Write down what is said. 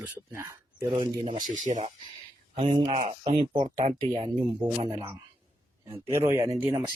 Lusot na. Pero hindi na masisira. Ang importante yan, yung bunga na lang. Yan. Pero yan, hindi na masisira.